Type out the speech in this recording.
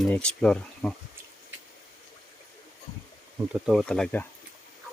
I-explore, no? Kung totoo talaga.